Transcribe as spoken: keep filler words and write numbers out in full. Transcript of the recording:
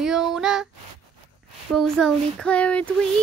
Fiona, Rosalie, Claire, Dwi.